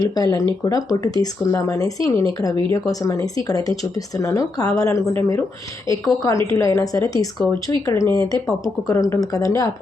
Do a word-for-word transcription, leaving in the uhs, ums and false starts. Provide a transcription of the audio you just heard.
ఉల్లిపాయలన్నీ కూడా పొట్టు తీసుకుందాం అనేసి నేను ఇక్కడ వీడియో కోసం అనేసి ఇక్కడైతే చూపిస్తున్నాను. కావాలనుకుంటే మీరు ఎక్కువ క్వాంటిటీలో అయినా సరే తీసుకోవచ్చు. ఇక్కడ నేనైతే పప్పు కుక్కర్ ఉంటుంది కదండి, ఆ.